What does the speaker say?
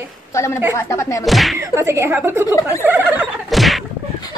So alam mo na bukas, dapat meron na. O sige, habang ko bukas.